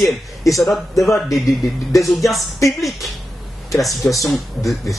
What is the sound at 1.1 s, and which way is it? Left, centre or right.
Speech, left.